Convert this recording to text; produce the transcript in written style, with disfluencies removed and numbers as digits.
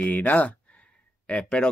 Y nada, espero.